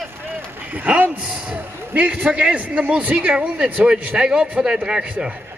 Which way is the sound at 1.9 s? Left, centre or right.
Right.